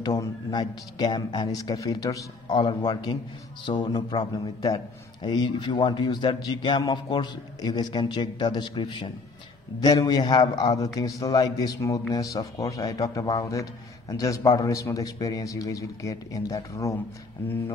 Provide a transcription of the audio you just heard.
Tone, night cam and sky filters all are working, so no problem with that. If you want to use that Gcam, of course you guys can check the description. Then we have other things like the smoothness, of course I talked about it, and just buttery smooth experience you guys will get in that room.